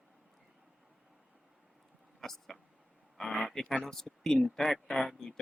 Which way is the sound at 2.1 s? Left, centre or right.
Centre.